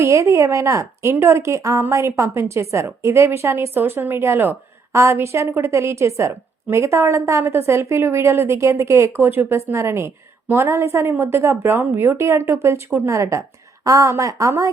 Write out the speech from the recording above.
ఏది ఏమైనా ఇండోర్కి ఆ అమ్మాయిని పంపించేశారు. ఇదే విషయాన్ని సోషల్ మీడియాలో ఆ విషయాన్ని కూడా తెలియచేశారు. మిగతా వాళ్ళంతా ఆమెతో సెల్ఫీలు, వీడియోలు దిగేందుకే ఎక్కువ చూపిస్తున్నారని మోనాలిసాని ముద్దుగా బ్రౌన్ బ్యూటీ అంటూ పిలుచుకుంటున్నారట. ఆ అమాయక.